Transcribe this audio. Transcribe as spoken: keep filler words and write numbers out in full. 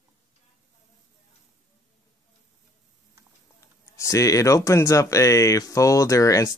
See, it opens up a folder and